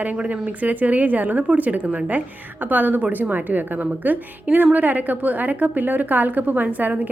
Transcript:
കൂടി ഞാൻ മിക്സിയുടെ ചെറിയ ജാറിലൊന്ന് പൊടിച്ചെടുക്കുന്നുണ്ട്. അപ്പോൾ അതൊന്ന് പൊടിച്ച് മാറ്റി വെക്കാം നമുക്ക്. ഇനി നമ്മളൊരു അരക്കപ്പില്ല, ഒരു കാൽ കപ്പ് പഞ്ചസാര ഒന്ന്.